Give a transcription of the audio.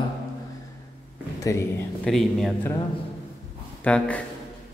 3. 3 метра. Так.